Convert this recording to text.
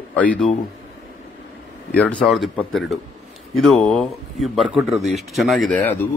5/2022. ಇದು ಬರ್ಕೊಟ್ಟಿರೋದು ಎಷ್ಟು ಚೆನ್ನಾಗಿದೆ ಅದು.